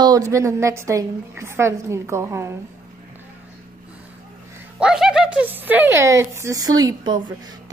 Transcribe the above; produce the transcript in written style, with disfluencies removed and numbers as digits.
Oh, it's been the next day. Your friends need to go home. Why can't I just stay here? It's a sleepover.